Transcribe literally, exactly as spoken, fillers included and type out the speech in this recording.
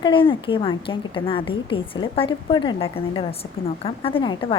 കടയിൽ നിന്നൊക്കെ വാങ്ങിക്കാൻ കിട്ടുന്ന അതേ ടേസ്റ്റിൽ പരിപ്പുവട ഉണ്ടാക്കുന്നതിന്റെ റെസിപ്പി നോക്കാം. അതിനായിട്ട്.